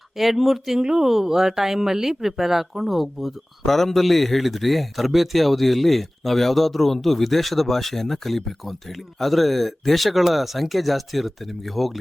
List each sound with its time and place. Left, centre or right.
0.2 s speech: centre
0.8 s speech: centre